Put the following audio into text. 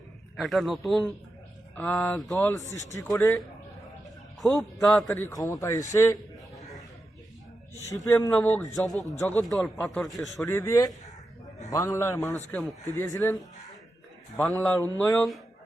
একটা নতুন দল সৃষ্টি করে খুব তাড়াতাড়ি ক্ষমতায় এসে সিপিএম নামক জগদ্দল পাথরকে সরিয়ে দিয়ে বাংলার মানুষকে মুক্তি দিয়েছিলেন। বাংলার উন্নয়ন।